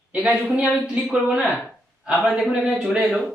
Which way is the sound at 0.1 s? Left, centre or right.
Centre.